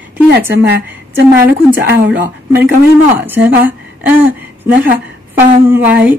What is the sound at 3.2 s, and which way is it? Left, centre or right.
A woman's voice, centre.